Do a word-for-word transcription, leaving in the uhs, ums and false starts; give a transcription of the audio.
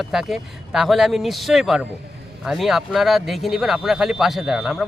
থাকে তাহলে আমি নিশ্চয়ই পারবো। আমি আপনারা দেখে নেবেন, আপনারা খালি পাশে দাঁড়ান। আমরা।